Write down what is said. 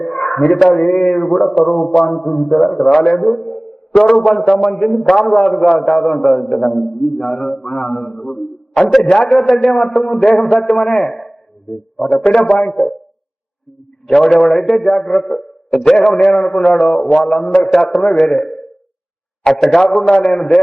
మిగతా ఏవి కూడా స్వరూపాన్ని చూపించడానికి రాలేదు. స్వరూపానికి సంబంధించింది కాదు కాదు కాదు కాదు అంటారు దాన్ని. అంటే జాగ్రత్త అంటే ఏమర్థము? దేహం సత్యమనే అదొక్కటే పాయింట్. ఎవడెవడైతే జాగ్రత్త దేహం నేను అనుకున్నాడో వాళ్ళందరి శాస్త్రమే వేరే. అట్లా కాకుండా నేను దేహం.